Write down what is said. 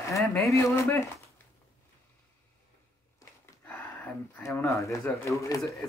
Maybe a little bit. I don't know. It's